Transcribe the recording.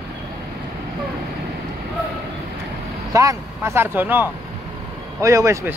San, Mas Sarjono. Oh ya wis.